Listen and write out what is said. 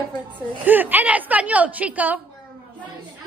En español, chico.